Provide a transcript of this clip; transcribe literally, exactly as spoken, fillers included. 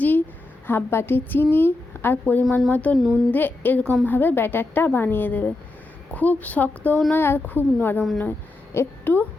Half বাটি চিনি আর পরিমাণ মতো নুন দিয়ে এরকমভাবে ব্যাটারটা বানিয়ে দেবে। খুব শক্তও নয় আর খুব নরম নয়, একটু।